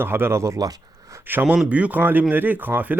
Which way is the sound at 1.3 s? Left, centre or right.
Right.